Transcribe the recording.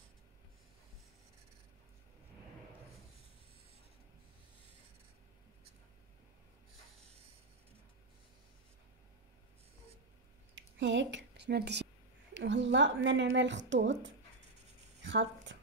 هيك مش ما. وهلا بدنا نعمل خطوط، خط.